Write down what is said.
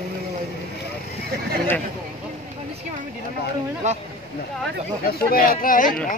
ल शुभ यात्रा है।